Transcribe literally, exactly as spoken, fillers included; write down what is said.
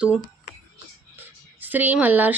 Shri Malhar.